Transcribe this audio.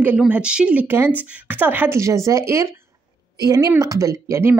قال لهم هذا الشيء اللي كانت اقترحت الجزائر يعني من قبل، يعني.